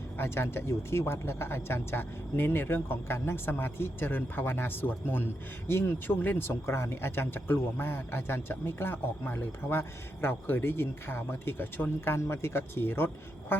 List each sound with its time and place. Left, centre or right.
0.2 s speech: left